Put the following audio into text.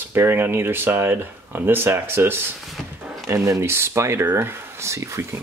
Bearing on either side on this axis, and then the spider, see if we can